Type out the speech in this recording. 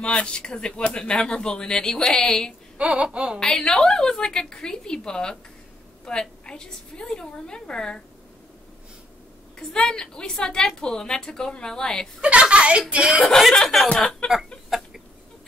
Much because it wasn't memorable in any way. Oh. I know it was like a creepy book, but I just really don't remember. Because then we saw Deadpool, and that took over my life. I did. It took over.